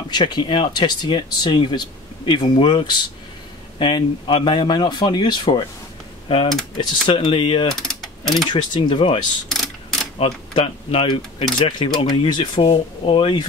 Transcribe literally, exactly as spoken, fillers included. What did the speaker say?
Checking it out, testing it, seeing if it even works, and I may or may not find a use for it. Um, it's a certainly uh, an interesting device. I don't know exactly what I'm gonna use it for, or even